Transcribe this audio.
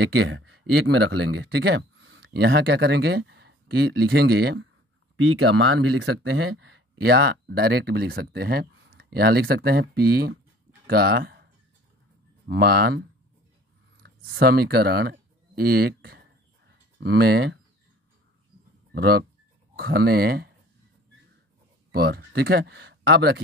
एक है, एक में रख लेंगे, ठीक है। यहाँ क्या करेंगे कि लिखेंगे P का मान भी लिख सकते हैं या डायरेक्ट भी लिख सकते हैं। यहाँ लिख सकते हैं P का मान समीकरण 1 में रखने पर, ठीक है। अब रखिए।